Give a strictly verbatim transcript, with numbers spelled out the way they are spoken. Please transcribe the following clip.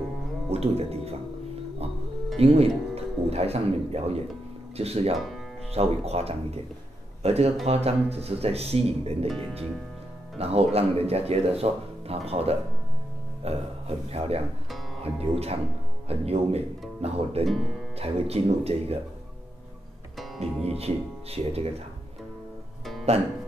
不对的地方啊，因为舞台上面表演就是要稍微夸张一点，而这个夸张只是在吸引人的眼睛，然后让人家觉得说他跑得呃很漂亮、很流畅、很优美，然后人才会进入这一个领域去学这个操。但。